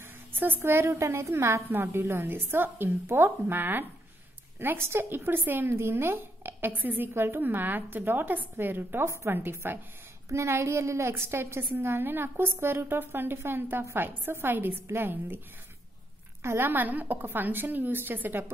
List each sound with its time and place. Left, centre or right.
0.3 s a sound: right
0.6 s a woman's voice: right
0.8 s a woman's voice: right
1.7 s a woman's voice: right
5.7 s a woman's voice: right
7.2 s a woman's voice: right
9.0 s a woman's voice: right
9.3 s a woman's voice: right
10.3 s a woman's voice: right
14.5 s a woman's voice: right
16.4 s a woman's voice: right
16.7 s a woman's voice: right